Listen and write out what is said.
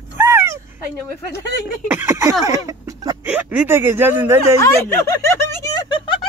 Ay, no me falta el aire. ¿Viste que ya sentaste ahí? Ay, no me da miedo.